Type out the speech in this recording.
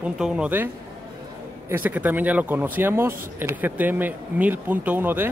.1D, este que también ya lo conocíamos, el GTM 1000.1D.